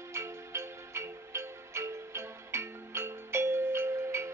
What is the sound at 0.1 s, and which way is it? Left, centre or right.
Music, right.